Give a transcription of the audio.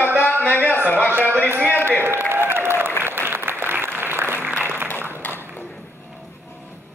Кота на мясо. Ваши аплодисменты.